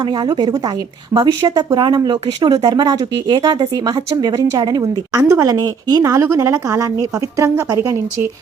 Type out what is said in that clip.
సమయాలు పెరుగుతాయి. భవిష్యత్ పురాణంలో కృష్ణుడు ధర్మరాజుకి ఏకాదశి మహత్యం వివరించాడని ఉంది. అందువలనే ఈ 4 నెలల కాలాన్ని పవిత్రంగా పరిగణించి.